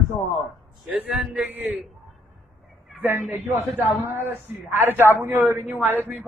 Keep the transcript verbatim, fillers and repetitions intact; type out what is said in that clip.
شما. چه زندگی؟ زندگی واسه جوونا نداشتی. هر جوونی رو ببینی اومده تو این.